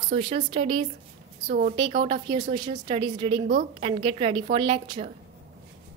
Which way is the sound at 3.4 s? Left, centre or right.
Right.